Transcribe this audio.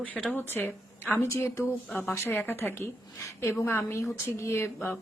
সেটা হচ্ছে আমি যেহেতু বাসায় একা থাকি এবং আমি হচ্ছে গিয়ে